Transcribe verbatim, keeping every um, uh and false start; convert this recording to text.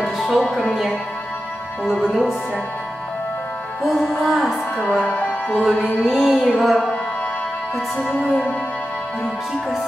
Подошел ко мне, улыбнулся, полуласково, полулениво, поцелуем руки коснулся.